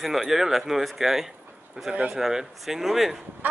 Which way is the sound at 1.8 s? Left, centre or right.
Right.